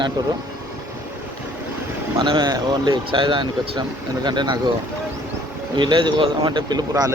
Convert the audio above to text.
అంటారు. మనమే ఓన్లీ చాయ్ తాగడానికి వచ్చినాం. ఎందుకంటే నాకు విలేజ్ పోదామంటే పిలుపు రాలేదు.